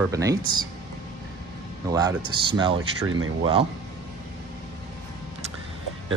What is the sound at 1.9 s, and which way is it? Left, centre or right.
Speech, centre.